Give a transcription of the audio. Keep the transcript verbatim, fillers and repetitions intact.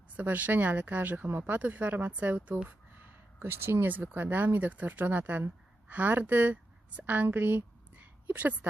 Stowarzyszenia Lekarzy Homeopatów i Farmaceutów, gościnnie z wykładami doktor Jonathan Hardy z Anglii i przedstawił.